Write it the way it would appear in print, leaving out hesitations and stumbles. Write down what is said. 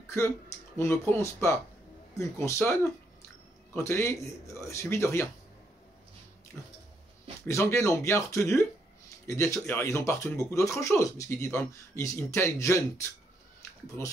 Que on ne prononce pas une consonne quand elle est suivie de rien. Les Anglais l'ont bien retenu, ils n'ont pas retenu beaucoup d'autres choses, parce qu'ils disent par exemple, is intelligent. Ils prononcent.